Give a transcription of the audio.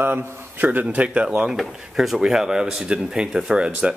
Sure, it didn't take that long, but here's what we have. I obviously didn't paint the threads. That